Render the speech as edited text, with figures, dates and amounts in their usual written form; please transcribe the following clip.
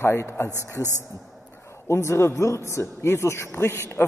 Als Christen. Unsere Würze. Jesus spricht.